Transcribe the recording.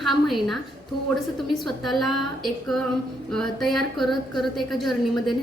हा महिना थोडंसं तुम्ही स्वतःला एक तयार करत करत एका जर्नीमध्ये.